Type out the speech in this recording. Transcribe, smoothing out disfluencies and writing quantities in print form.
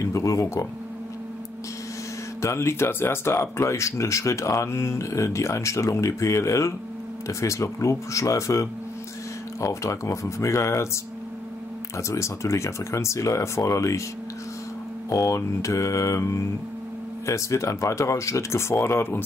In Berührung kommen. Dann liegt als erster Abgleichsschritt an die Einstellung der PLL, der Phase Lock Loop Schleife, auf 3,5 MHz. Also ist natürlich ein Frequenzzähler erforderlich. Und es wird ein weiterer Schritt gefordert, und